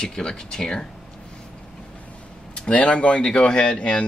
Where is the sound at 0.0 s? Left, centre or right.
Centre.